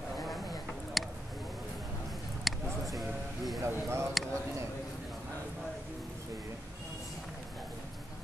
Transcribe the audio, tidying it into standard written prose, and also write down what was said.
Số gì đâu có số tí này. Gì.